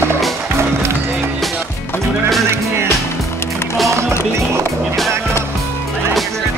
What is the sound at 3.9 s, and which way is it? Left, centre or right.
Speech, right.